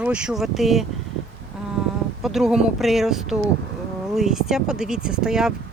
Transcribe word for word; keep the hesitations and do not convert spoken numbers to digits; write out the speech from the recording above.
Нарощувати по другому приросту листя. Подивіться, стояв.